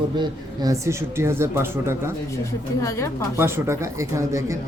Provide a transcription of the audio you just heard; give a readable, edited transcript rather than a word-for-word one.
পড়বে 66,500 টাকা। 66,500 টাকা। এখানে দেখেন।